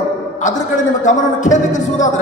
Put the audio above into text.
ಅದ್ರ ಕಡೆ ನಿಮ್ಮ ಗಮನವನ್ನು ಕೇಂದ್ರೀಕರಿಸುವುದಾದ್ರೆ.